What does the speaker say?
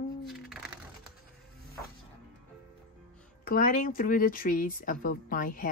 Gliding through the trees above my head.